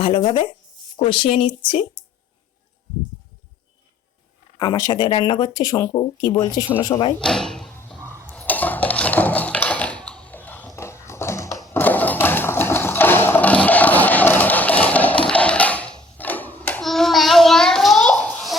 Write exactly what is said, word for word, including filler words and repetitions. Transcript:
ভালোভাবে কষিয়ে নিচ্ছি। আমার সাথে রান্না করছে শঙ্কু, কি বলছে শোনো সবাই। Miami.